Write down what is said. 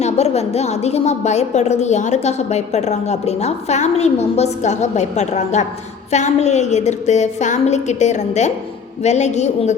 நபர் வந்து அதிகமாக பயப்படுறது யாருக்காக பயப்படுறாங்க அப்படின்னா ஃபேமிலி மெம்பர்ஸ்க்காக பயப்படுறாங்க. ஃபேமிலியை எதிர்த்து ஃபேமிலிக்கிட்டே இருந்து விலகி உங்கள்